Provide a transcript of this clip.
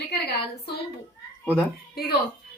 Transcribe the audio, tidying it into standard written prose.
జీలకర్ర కాదు, సోంపు. వదా? ఇగో.